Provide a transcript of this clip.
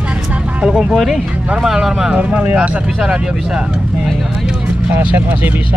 Kalau kompo ini? Normal, normal. Normal ya. Kaset bisa, radio bisa. Nih, kaset masih bisa.